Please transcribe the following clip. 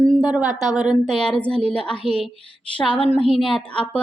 सुंदर वातावरण तयार झालेलं आहे. श्रावण महिन्यात आपण.